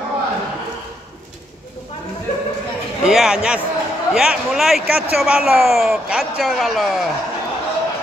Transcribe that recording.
Iya, nyas. Ya, mulai kacau balau, kacau balau.